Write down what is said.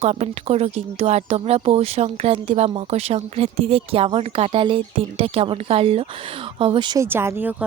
Comment করো কিন্তু। আর তোমরা পৌষ সংক্রান্তি বা মকর সংক্রান্তিতে কেমন কাটালে, দিনটা কেমন কাটলো অবশ্যই জানিও।